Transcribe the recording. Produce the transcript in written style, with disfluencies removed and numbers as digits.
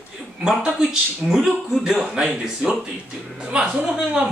全く無力ではないんですよって言ってる。まあその辺は。